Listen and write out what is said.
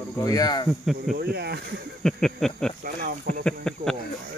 Goyang. Bergoyang. Salam Palo Selengkong.